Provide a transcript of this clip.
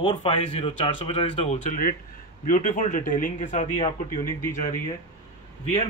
450, 450 the wholesale rate. Beautiful detailing के साथ ही आपको ट्यूनिक दी जा रही है। We are.